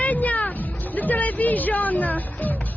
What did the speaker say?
The television.